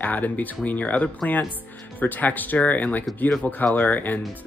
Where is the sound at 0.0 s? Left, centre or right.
Left.